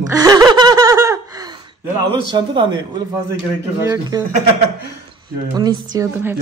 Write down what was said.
Yani alırız çanta da hani öyle fazla gerek yok. Yok yok. Yok. Bunu istiyordum hep.